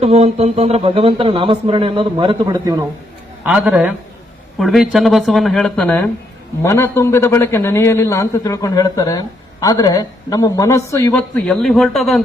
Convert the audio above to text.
ಅಂತಂತಂದ್ರೆ ಭಗವಂತನ ನಾಮಸ್ಮರಣೆ ಅನ್ನೋದು ಮರೆತು ಬಿಡ್ತೀವಿ ನಾವು. ಆದ್ರೆ ಉಳ್ವಿ ಚನ್ನಬಸವನ್ನ ಹೇಳ್ತಾನೆ, ಮನ ತುಂಬಿದ ಬಳಿಕ ನೆನೆಯಲಿಲ್ಲ ಅಂತ ತಿಳ್ಕೊಂಡು ಹೇಳ್ತಾರೆ. ಆದ್ರೆ ನಮ್ಮ ಮನಸ್ಸು ಇವತ್ತು ಎಲ್ಲಿ ಹೊರಟದ.